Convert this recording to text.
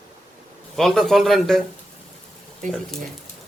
சொல்கிறேன்ட்டு. பேசிக்கங்க.